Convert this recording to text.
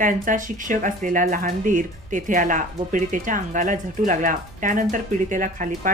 त्यांचा शिक्षक असलेला लहान दीर तेथे आला व पीडितेच्या अंगाला झटू लागला. त्यानंतर पीडितेला खाली.